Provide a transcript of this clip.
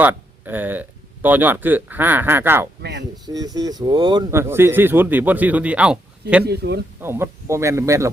อดต่อยอดคือ559 แม่น 440 440ดิบน40ดิเอ้าเห็น 440 เอ้ามันบ่แม่นแม่นละ